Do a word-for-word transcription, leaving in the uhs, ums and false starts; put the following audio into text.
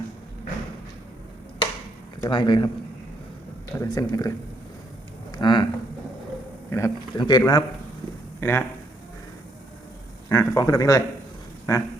จะไล่เลยนะครับ ไล่เป็นเส้นแบบนี้ไปเลย อ่า นี่นะครับสังเกตดูนะครับ นี่นะฮะ อ่าฟองขึ้นแบบนี้เลยนะ